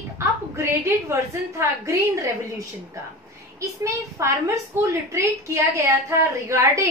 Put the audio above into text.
Upgraded version था green revolution का। इसमें फार्मर्स को लिटरेट किया गया था रिगार्डिंग।